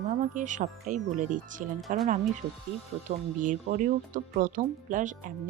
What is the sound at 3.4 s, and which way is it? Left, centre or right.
Speech, centre.